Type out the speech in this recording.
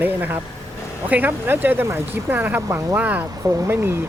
ละนะครับ โอเคครับ แล้วเจอกันใหม่คลิปหน้านะครับ หวังว่าคงไม่มี